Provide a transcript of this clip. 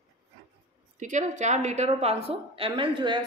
ठीक है ना, 4 लीटर और 500 ml जो है।